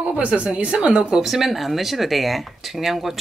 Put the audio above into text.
표고버섯은 있으면 넣고 없으면 안 넣으셔도 돼요. 청양고추.